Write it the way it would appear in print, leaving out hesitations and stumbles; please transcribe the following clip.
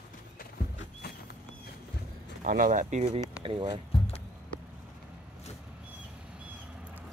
I know that beep, beep, beep. Anyway.